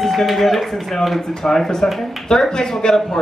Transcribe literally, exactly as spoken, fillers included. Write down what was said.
Is gonna get it since now it's a tie for second? Third place will get a